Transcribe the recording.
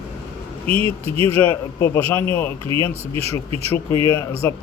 І тоді вже по бажанню клієнт собі підшукує.